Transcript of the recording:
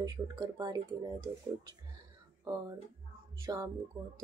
Shoot कर पा रही थी ना तो कुछ। और शाम को।